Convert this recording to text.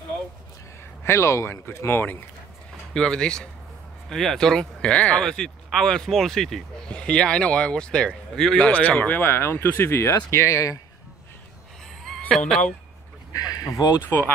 Hello. Hello and good morning. You have this? Yes. Toruń? Yeah. Our city, our small city. Yeah, I know, I was there last summer. You were on 2CV, yes? Yeah. So now vote for